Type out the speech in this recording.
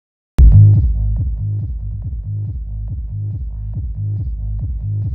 (no speech)